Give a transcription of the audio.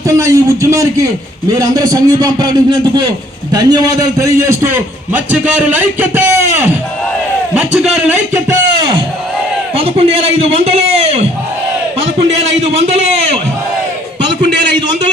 ఈ ఉద్యమానికి మీరందరూ సంఘీభావం ప్రకటించినందుకు ధన్యవాదాలు తెలియజేస్తూ మత్స్యకారుల ఐక్యత, మత్స్యకారుల ఐక్యత. 11,500, 11,500, 11,500.